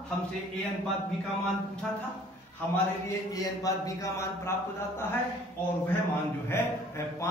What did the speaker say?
हमसे ए अनुपात बी का मान पूछा था, हमारे लिए ए अनुपात बी का मान प्राप्त हो जाता है और वह मान जो है वह।